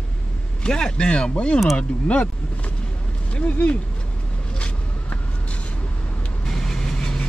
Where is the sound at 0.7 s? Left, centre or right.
Left.